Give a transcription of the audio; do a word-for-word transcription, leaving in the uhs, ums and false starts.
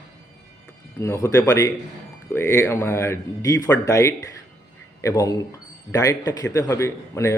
হতে পারে D for diet, এবং ডায়েটটা খেতে হবে মানে।